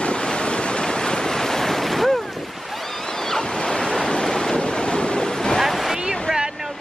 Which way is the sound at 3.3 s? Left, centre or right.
Centre.